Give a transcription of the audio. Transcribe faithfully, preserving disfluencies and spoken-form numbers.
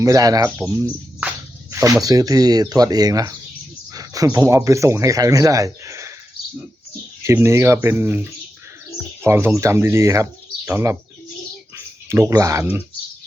ไม่ได้นะครับ ผม ต้องมาซื้อที่ทวดเองนะ ผมเอาไปส่งให้ใครไม่ได้ คลิปนี้ก็เป็น ความทรงจำดีๆครับสำหรับ ลูกหลาน